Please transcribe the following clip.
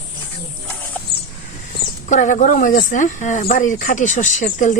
কড়াইটা গরম হয়ে গেছে, বাড়ির খাঁটি সর্ষের তেল।